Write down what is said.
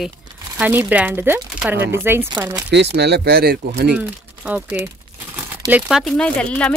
Honey brand இது பாருங்க, designs பாருங்க. பீஸ் மேல பேர் இருக்கும் honey. Okay, like பாத்தீங்கன்னா இது எல்லாமே.